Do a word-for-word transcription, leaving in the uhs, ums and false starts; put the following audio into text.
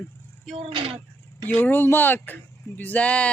Yorulmak. Yorulmak. Güzel.